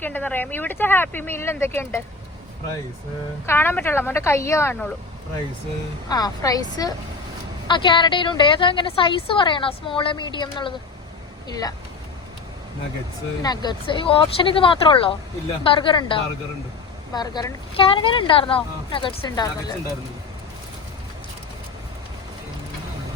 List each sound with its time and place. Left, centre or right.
0.0 s speech: centre
3.4 s speech: centre
6.1 s a woman's voice: centre
13.4 s a woman's voice: centre